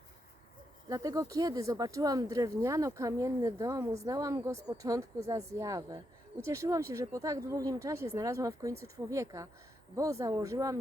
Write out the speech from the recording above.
Dlatego kiedy zobaczyłam drewniano-kamienny dom, uznałam go z początku za zjawę. Ucieszyłam się, że po tak długim czasie znalazłam w końcu człowieka, bo założyłam.